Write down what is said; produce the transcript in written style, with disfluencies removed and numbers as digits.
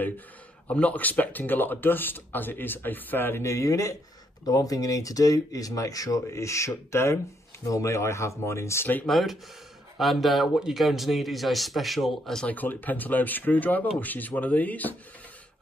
I'm not expecting a lot of dust as it is a fairly new unit. But the one thing you need to do is make sure it is shut down. Normally I have mine in sleep mode. And what you're going to need is a special, as I call it, pentalobe screwdriver, which is one of these.